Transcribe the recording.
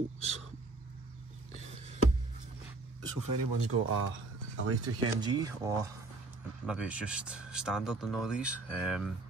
So if anyone's got a electric MG, or maybe it's just standard in all these,